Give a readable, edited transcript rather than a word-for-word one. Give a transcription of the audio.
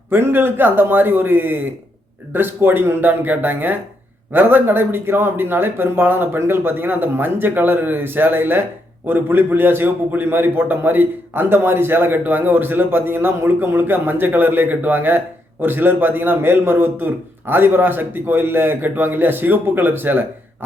பெண்களுக்கு அந்த மாதிரி ஒரு ட்ரெஸ் கோடிங் உண்டான்னு கேட்டாங்க. விரதம் கடைபிடிக்கிறோம் அப்படின்னாலே பெரும்பாலான பெண்கள் பார்த்திங்கன்னா அந்த மஞ்சள் கலர் சேலையில் ஒரு புள்ளி புள்ளியாக சிவப்பு புள்ளி மாதிரி போட்ட மாதிரி அந்த மாதிரி சேலை கட்டுவாங்க. ஒரு சிலர் பார்த்திங்கன்னா முழுக்க முழுக்க மஞ்சள் கலர்லேயே கட்டுவாங்க. ஒரு சிலர் பார்த்திங்கன்னா மேல்மருவத்தூர் ஆதிபராசக்தி கோயிலில் கட்டுவாங்க இல்லையா, சிகப்பு கலர் சேலை.